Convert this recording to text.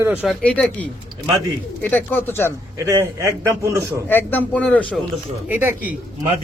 1500। আর এটা কি? মাদি। এটা কত চান? এটা একদম 1500। একদম 1500। 1500। এটা কি? মাদি।